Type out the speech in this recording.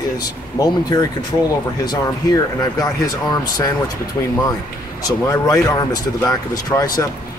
Is momentary control over his arm here, and I've got his arm sandwiched between mine. So my right arm is to the back of his tricep.